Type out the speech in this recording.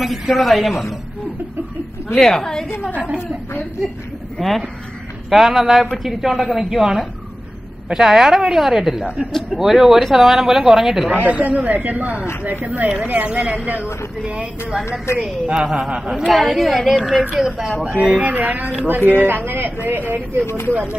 ഇച്ചിരി ധൈര്യം വന്നു ഇല്ലയോ? കാരണം എന്താ ഇപ്പൊ ചിരിച്ചോണ്ടൊക്കെ നിൽക്കുവാണ്. പക്ഷെ അയാളുടെ പേടി മാറിയിട്ടില്ല, ഒരു ശതമാനം പോലും കുറഞ്ഞിട്ടില്ല. വിഷമ അങ്ങനെ വന്നപ്പോഴേ അങ്ങനെ മേടിച്ച് കൊണ്ടുവന്നു.